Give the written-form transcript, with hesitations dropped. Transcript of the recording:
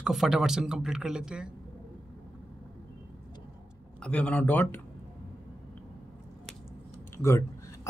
इसको फटाफट से हम कंप्लीट कर लेते हैं। अभी बनाओ डॉट, गुड।